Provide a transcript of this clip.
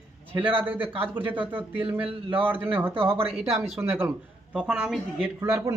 ছেলেরা দেখতে কাজ করছে, তো তেল মেল লওয়ার জন্য হতে হতে পারে, এটা আমি সন্দেহ করলাম। তখন আমি গেট খোলার পর।